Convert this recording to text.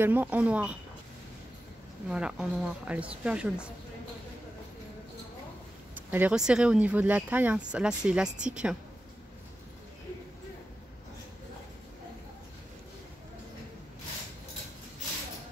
Également en noir. Voilà, en noir. Elle est super jolie. Elle est resserrée au niveau de la taille, hein. Là, c'est élastique.